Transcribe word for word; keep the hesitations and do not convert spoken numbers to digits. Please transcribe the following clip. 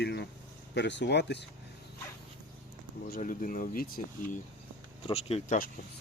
Вільно пересуватись. Бо вже людина у віці і трошки тяжко.